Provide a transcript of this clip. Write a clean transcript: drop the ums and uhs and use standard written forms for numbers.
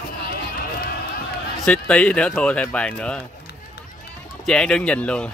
Suýt tí nữa thua thêm bàn nữa. Chán đứng nhìn luôn.